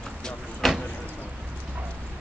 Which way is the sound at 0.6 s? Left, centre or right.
Centre.